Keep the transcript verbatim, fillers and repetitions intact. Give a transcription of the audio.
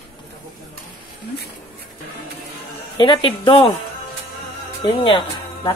Hinatid do. Yun nga.